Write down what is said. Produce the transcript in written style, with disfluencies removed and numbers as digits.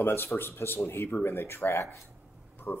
Clement's first epistle in Hebrew, and they track perfectly.